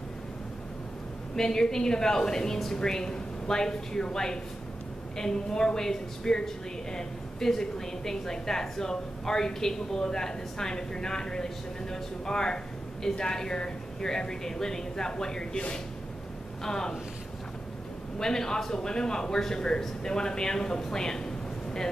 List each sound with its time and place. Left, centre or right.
1.3 s a woman's voice: centre
16.6 s a woman's voice: centre
18.2 s a woman's voice: centre